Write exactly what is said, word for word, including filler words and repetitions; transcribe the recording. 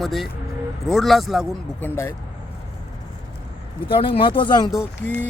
मध्ये रोडलाच लागून भूखंड आहेत. मित्रांनो, एक महत्त्वाचं सांगतो की.